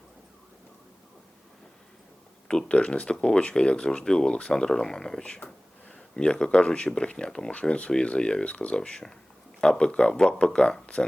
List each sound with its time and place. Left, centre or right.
2.5 s speech: centre